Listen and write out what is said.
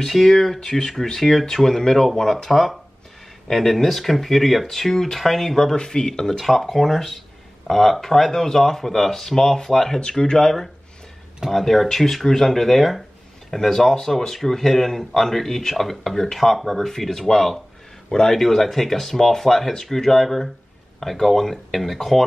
Here, two screws here, two in the middle, one up top. And in this computer, you have two tiny rubber feet on the top corners. Pry those off with a small flathead screwdriver. There are two screws under there, and there's also a screw hidden under each of your top rubber feet as well. What I do is I take a small flathead screwdriver, I go in the corner.